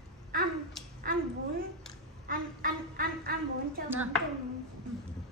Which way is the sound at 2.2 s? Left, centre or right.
Right.